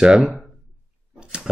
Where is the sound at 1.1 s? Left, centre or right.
Centre.